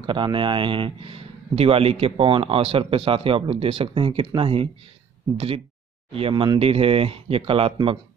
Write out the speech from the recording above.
कराने आए हैं दिवाली के पावन अवसर पर। साथ ही आप लोग देख सकते हैं कितना ही दिव्य यह मंदिर है, ये कलात्मक।